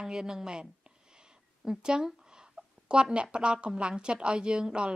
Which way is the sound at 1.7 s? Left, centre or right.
Centre.